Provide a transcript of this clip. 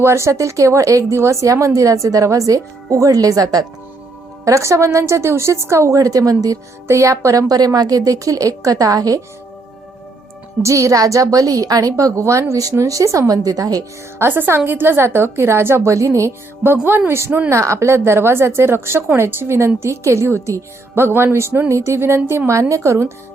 वर्षातील केवळ एक दिवस या मंदिराचे दरवाजे उघडले जातात. रक्षाबंधनच्या दिवशीच का उघडते मंदिर? तर या परंपरेमागे देखील एक कथा आहे, जी राजा बली आणि भगवान विष्णूंशी संबंधित आहे. असं सांगितलं जातं की राजा बलीने भगवान विष्णूंना आपल्या दरवाजाचे रक्षक होण्याची विनंती केली होती. भगवान विष्णूंनी ती विनंती मान्य करून.